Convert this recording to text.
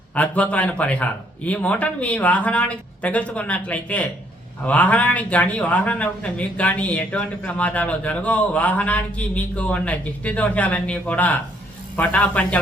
అద్భుతమైన పరిహారం. ఈ మూటను మీ వాహనానికి తగులుచుకున్నట్లయితే వాహనానికి కానీ వాహనం నడుపుతున్న మీకు కానీ ఎటువంటి ప్రమాదాలు జరగవు. వాహనానికి మీకు ఉన్న దిష్టి దోషాలన్నీ కూడా పటాపంచలు.